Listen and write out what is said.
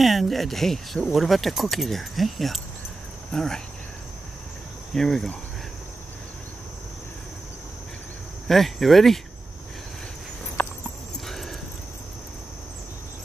And hey, so what about the cookie there? Hey, yeah. All right. Here we go. Hey, you ready?